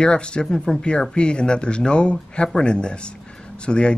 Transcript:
PRF is different from PRP in that there's no heparin in this. So the